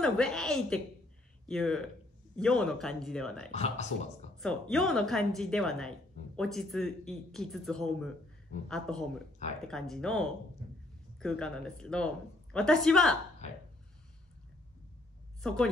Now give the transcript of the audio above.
なウェイっていう陽の感じではない。あ、そうなんですか。そう、陽の感じではない。落ち着きつつホーム、アットホームって感じの空間なんですけど、私はそこに。